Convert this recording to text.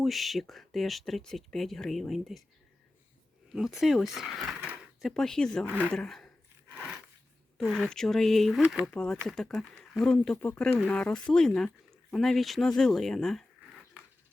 Кущик теж 35 гривень десь. Оце ось, це пахізандра. Тоже вчора я її викопала. Це така ґрунтопокривна рослина, вона вічно зелена.